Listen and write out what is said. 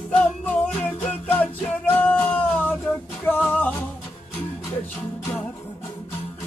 St'ammore che t'aggio dato ccà t'hê scurdato.